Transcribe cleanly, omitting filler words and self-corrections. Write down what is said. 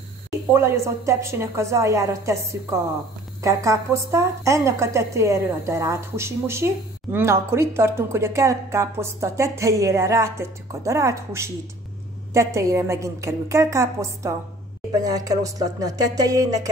Olajozott tepsinek az aljára tesszük a kelkáposztát, ennek a tetejéről a darált husimusi. Na, akkor itt tartunk, hogy a kelkáposzta tetejére rátettük a darált husit, tetejére megint kerül kelkáposzta. Éppen el kell oszlatni a tetején, ne